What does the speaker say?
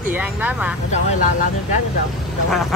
Gì ăn đó mà. Anh Trọng ơi, làm thêm cái cho Trọng.